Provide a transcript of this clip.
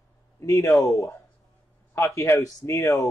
Nino. Hockey House, Nino.